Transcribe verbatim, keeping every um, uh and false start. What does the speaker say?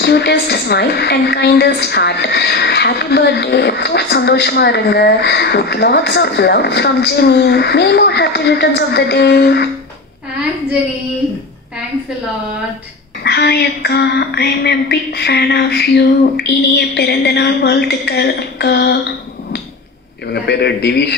Cutest smile and kindest heart. Happy birthday. எப்போ சந்தோஷமா இருங்க. With lots of love from Jenny. Many more happy returns of the day. Thanks Jenny, thanks a lot. Hi அக்கா, I am a big fan of you. இனிய பிறந்த நாள் வாழ்த்துக்கள் அக்கா. இவங்க பேர் டிவிஷ்.